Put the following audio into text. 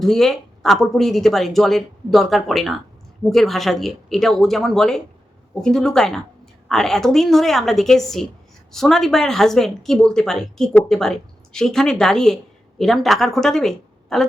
ধুয়ে কাপড় পরিয়ে দিতে পারে, জলের দরকার পড়ে না মুখের ভাষা দিয়ে। এটা ও যেমন বলে, ও কিন্তু লুকায় না। আর এতদিন ধরে আমরা দেখে এসেছি সোনাদীপায়ের হাজব্যান্ড কি বলতে পারে, কি করতে পারে, সেইখানে দাঁড়িয়ে এরম টাকার খোটা দেবে, তাহলে।